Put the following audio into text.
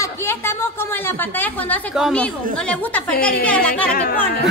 Aquí estamos como en la batalla cuando hace conmigo. No le gusta perder y mira la cara que pone.